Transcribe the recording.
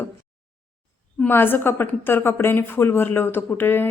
माझं कपाट तर कपड्याने फुल भरलं होतं. कुठे.